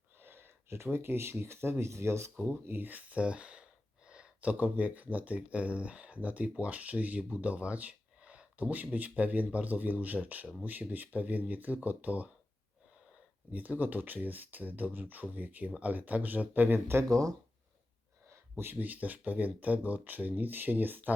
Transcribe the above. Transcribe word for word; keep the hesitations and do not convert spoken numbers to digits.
Że człowiek, jeśli chce być w związku i chce cokolwiek na tej, na tej płaszczyźnie budować, to musi być pewien bardzo wielu rzeczy. Musi być pewien nie tylko to, nie tylko to, czy jest dobrym człowiekiem, ale także pewien tego, musi być też pewien tego, czy nic się nie stanie.